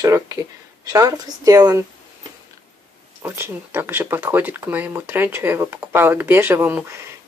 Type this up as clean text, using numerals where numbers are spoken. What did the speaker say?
Широкий шарф сделан. Очень также подходит к моему тренчу. Я его покупала к бежевому.